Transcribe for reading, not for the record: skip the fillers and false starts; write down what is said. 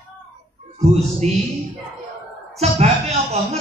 Gusti. Sebabnya apa?